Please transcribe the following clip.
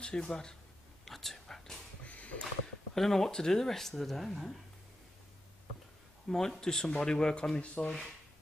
Too bad. Not too bad. I don't know what to do the rest of the day now. I might do some body work on this side.